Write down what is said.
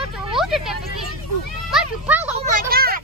Oh my God.